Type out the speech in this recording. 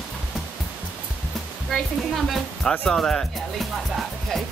Grayson, come on, boo. I saw that. Yeah, lean like that, okay.